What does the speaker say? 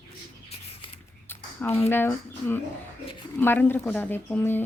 அவங்கள மறந்துடக்கூடாது எப்போவுமே.